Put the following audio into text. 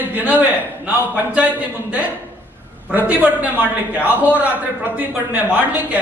ದಿನವೇ ನಾವು ಪಂಚಾಯಿತಿ ಮುಂದೆ ಪ್ರತಿಭಟನೆ ಮಾಡಲಿಕ್ಕೆ, ಅಹೋರಾತ್ರಿ ಪ್ರತಿಭಟನೆ ಮಾಡಲಿಕ್ಕೆ.